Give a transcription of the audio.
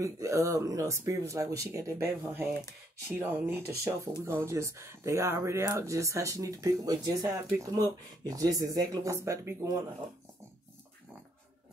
You know, Spirit was like, well, she got that baby in her hand. She don't need to shuffle. We gonna just, they already out, just how she need to pick them up, just how I picked them up. It's just exactly what's about to be going on.